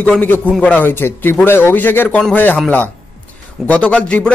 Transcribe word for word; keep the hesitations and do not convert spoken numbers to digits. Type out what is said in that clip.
কর্মীকে খুন করা হয়েছে। ত্রিপুরায় অভিষেকের কনভয়ে হামলা। গতকাল ত্রিপুরা।